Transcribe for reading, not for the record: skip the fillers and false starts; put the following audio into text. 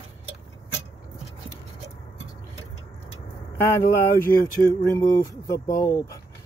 And allows you to remove the bulb.